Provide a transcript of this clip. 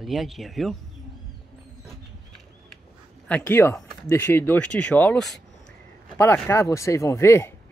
Alinhadinha, viu? Aqui, ó, deixei dois tijolos. Para cá vocês vão ver.